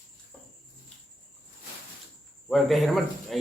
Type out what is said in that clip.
ว่าแต่เห็นมันไอ